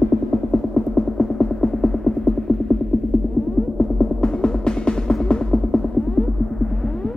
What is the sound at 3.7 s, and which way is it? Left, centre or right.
Music, left.